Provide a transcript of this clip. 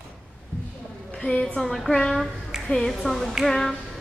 Pants on the ground, pants on the ground.